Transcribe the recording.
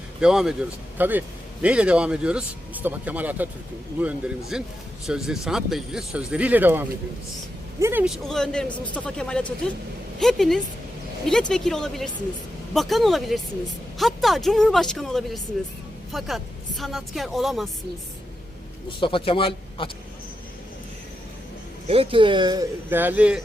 Devam ediyoruz. Tabii neyle devam ediyoruz? Mustafa Kemal Atatürk'ün, ulu önderimizin sözleri, sanatla ilgili sözleriyle devam ediyoruz. Ne demiş Ulu Önderimiz Mustafa Kemal Atatürk? Hepiniz milletvekili olabilirsiniz, bakan olabilirsiniz, hatta cumhurbaşkanı olabilirsiniz. Fakat sanatkar olamazsınız. Mustafa Kemal Atatürk. Evet, değerli